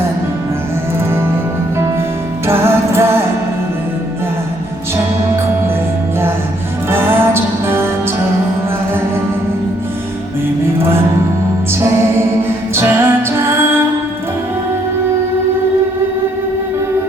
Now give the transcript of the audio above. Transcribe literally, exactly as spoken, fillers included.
ไร รักแรกมันลืมยากฉันคงลืมยากแม้จะนานเท่าไร ไม่มีวันที่จะจำ